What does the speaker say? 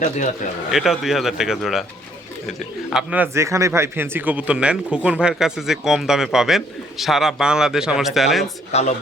এটা 2000 টাকা জোড়া। এটাও 2000 টাকা জোড়া। এই যে আপনারা যেখানে ভাই ফেন্সি কবুতর নেন, খোকন ভাইয়ের কাছে যে কম দামে পাবেন, সারা বাংলাদেশ আমার চ্যালেঞ্জ। কালো।